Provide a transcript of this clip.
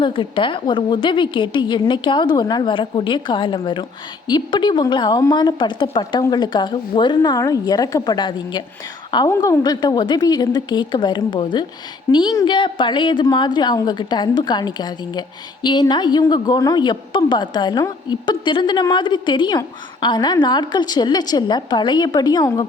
கிட்ட ஒரு உதவி கேட்டு என்னைக்காவது ஒரு நாள் வரக்கூடிய காலம் வரும். இப்படி உங்களை அவமானப்படுத்தப்பட்டவங்களுக்காக ஒரு நாளும் இறக்கப்படாதீங்க. அவங்க உங்கள்கிட்ட உதவி வந்து கேட்க வரும்போது நீங்கள் பழையது மாதிரி அவங்கக்கிட்ட அன்பு காணிக்காதீங்க. ஏன்னா இவங்க குணம் எப்போ பார்த்தாலும் இப்போ திருந்தின மாதிரி தெரியும், ஆனால் நாட்கள் செல்ல செல்ல பழையபடியும் அவங்க.